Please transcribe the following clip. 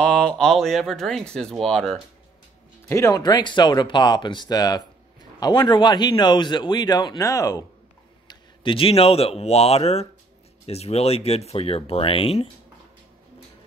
All he ever drinks is water. He don't drink soda pop and stuff. I wonder what he knows that we don't know. Did you know that water is really good for your brain?